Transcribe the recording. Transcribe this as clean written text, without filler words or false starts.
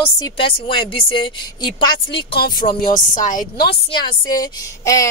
See person wey be say e partly come from your side, no see am say.